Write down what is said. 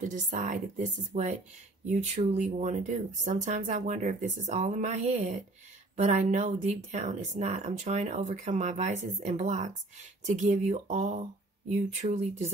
To decide if this is what you truly want to do. Sometimes I wonder if this is all in my head, but I know deep down it's not. I'm trying to overcome my vices and blocks to give you all you truly deserve.